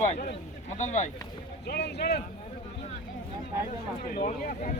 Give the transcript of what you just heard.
ভাই, মদন ভাই।